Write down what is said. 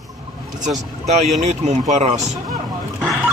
Itse asiassa tää on jo nyt mun paras.